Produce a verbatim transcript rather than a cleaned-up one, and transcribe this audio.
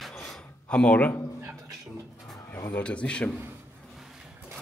Hammer, oder? Ja, das stimmt. Ja, warum sollte das nicht stimmen?